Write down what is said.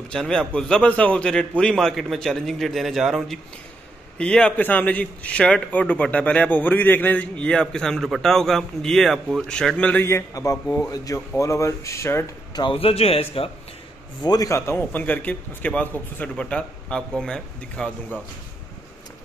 95 आपको ज़बरदस्त wholesale rate, पूरी मार्केट में चैलेंजिंग रेट देने जा रहा हूँ जी। ये आपके सामने जी शर्ट और दुपट्टा, पहले आप ओवर भी देख लें जी। ये आपके सामने दुपट्टा होगा, ये आपको शर्ट मिल रही है। अब आपको जो all over shirt trouser जो है इसका वो दिखाता हूँ ओपन करके, उसके बाद खूबसूरत दुपट्टा आपको मैं दिखा दूंगा।